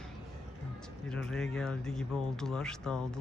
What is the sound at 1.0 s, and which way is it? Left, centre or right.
Speech, centre.